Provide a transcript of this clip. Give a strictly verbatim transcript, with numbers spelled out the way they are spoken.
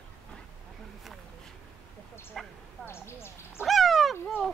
Bravo!